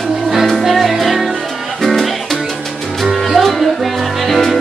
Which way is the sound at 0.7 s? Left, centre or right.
Centre.